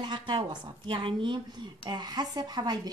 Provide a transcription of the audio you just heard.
ملعقة وسط، يعني حسب حبايبي.